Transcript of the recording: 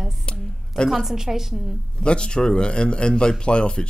And concentration. That's true, and they play off each